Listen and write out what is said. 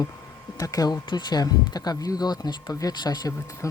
Takie uczucie, taka wilgotność powietrza się wytworzyła.